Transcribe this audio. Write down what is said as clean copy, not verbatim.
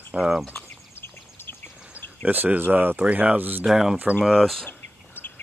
This is 3 houses down from us.